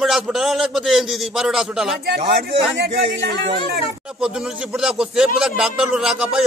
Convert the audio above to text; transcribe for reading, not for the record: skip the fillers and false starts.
Hospital లేకపోతే ఏంది ఇది ప్రైవేట్ హాస్పిటల్? పొద్దున్న నుంచి ఇప్పుడు దాకా వస్తే ఇప్పుడు దాకా డాక్టర్లు రాకపోయి.